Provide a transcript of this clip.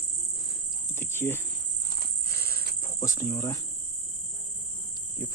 देखिए फोकस नहीं हो रहा है। ये।